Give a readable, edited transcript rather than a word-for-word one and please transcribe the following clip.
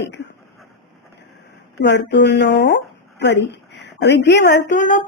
વર્તુળનો પરિઘ. હવે જે વર્તુળનો